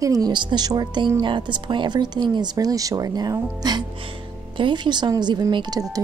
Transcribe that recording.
Getting used to the short thing now at this point. Everything is really short now. Very few songs even make it to the 3